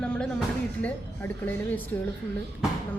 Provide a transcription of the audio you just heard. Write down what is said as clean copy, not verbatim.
നമ്മൾ നമ്മുടെ വീട്ടിൽ അടുക്കളയിലെ വേസ്റ്റുകൾ ഫുള്ള്.